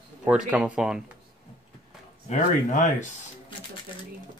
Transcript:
Porch cometh on. Very nice. That's a 30.